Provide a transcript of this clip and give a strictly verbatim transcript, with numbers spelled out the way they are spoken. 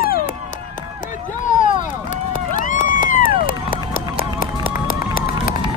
Good job!